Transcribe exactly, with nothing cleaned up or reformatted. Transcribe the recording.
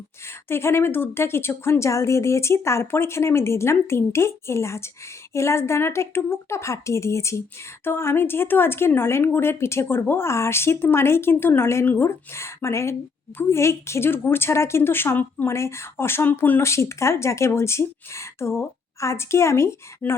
তো এখানে আমি দুধটা কিছুক্ষণ জাল দিয়ে দিয়েছি। তারপর এখানে আমি দিয়ে দিলাম তিনটে এলাচ। এলাচ দানাটা একটু মুখটা ফাটিয়ে দিয়েছি। তো আমি যেহেতু আজকে নলেন গুড়ের পিঠে করব, আর শীত মানেই কিন্তু নলেন গুড়, মানে এই খেজুর গুড় ছাড়া কিন্তু সম মানে অসম্পূর্ণ শীতকাল যাকে বলছি। তো আজকে আমি।